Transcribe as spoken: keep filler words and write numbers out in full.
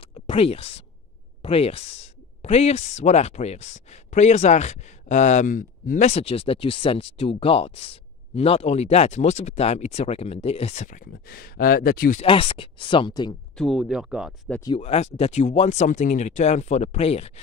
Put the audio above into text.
Prayers. Prayers. Prayers, what are prayers? Prayers are um, messages that you send to gods. Not only that, most of the time it's a recommendation, it's a recommend, uh, that you ask something to your gods, that you ask, that you want something in return for the prayer.